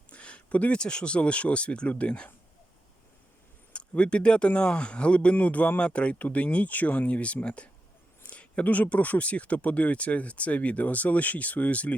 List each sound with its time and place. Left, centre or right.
0.1 s speech: centre
3.7 s speech: centre